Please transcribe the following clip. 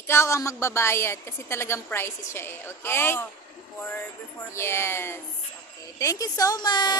Ikaw ang magbabayad kasi talagang pricey siya eh. Okay? Oo, before kayo Yes. Okay. Thank you so much.